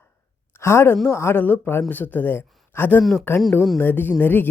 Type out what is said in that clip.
ಹಾಡನ್ನು ಹಾಡಲು ಪ್ರಾರಂಭಿಸುತ್ತದೆ. ಅದನ್ನು ಕಂಡು ನರಿಗೆ.